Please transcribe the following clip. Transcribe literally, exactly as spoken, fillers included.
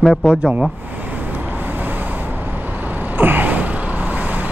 मैं पहुंच जाऊंगा।